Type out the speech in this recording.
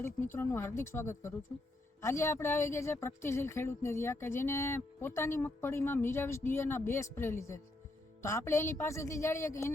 ખેડૂત મિત્રોનું હાર્દિક સ્વાગત કરું છું. આજે આપણે આવી ગયા છે પ્રગતિશીલ ખેડૂતને ત્યાં કે જેને પોતાની મગફળીમાં મીરાવિસ ડીએના બે સ્પ્રે લીધેલ. તો આપણે એની પાસેથી જાણીએ કે એને.